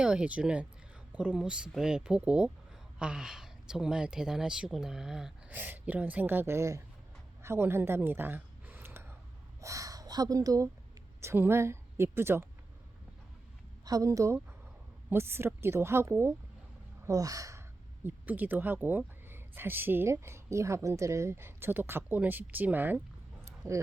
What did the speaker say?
케어해주는 그런 모습을 보고 아, 정말 대단하시구나 이런 생각을 하곤 한답니다. 화분도 정말 예쁘죠? 화분도 멋스럽기도 하고 와, 이쁘기도 하고, 사실 이 화분들을 저도 갖고는 싶지만.